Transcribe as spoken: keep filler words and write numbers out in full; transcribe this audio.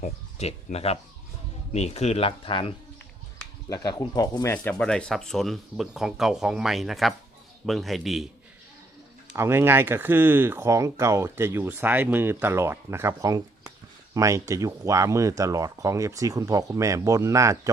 หกเจ็ด นะครับ นี่คือหลักฐาน แล้วก็คุณพ่อคุณแม่จะบ่ได้สับสนเบิ่งของเก่าของใหม่นะครับ เบิ่งให้ดี เอาง่ายๆก็คือของเก่าจะอยู่ซ้ายมือตลอดนะครับ ของใหม่จะอยู่ขวามือตลอดของ FC คุณพ่อคุณแม่บนหน้าจอ